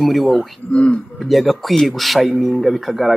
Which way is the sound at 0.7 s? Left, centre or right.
Left.